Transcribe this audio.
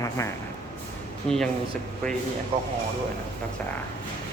มากๆนะครับ นี่ยังมีสเปรย์มีแอลกอฮอล์ด้วยนะรักษา